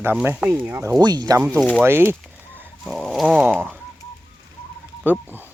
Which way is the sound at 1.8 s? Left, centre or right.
Right.